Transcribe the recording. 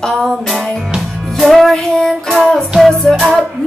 All night. Your hand crawls closer up.